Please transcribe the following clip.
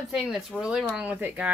The thing that's really wrong with it, guys.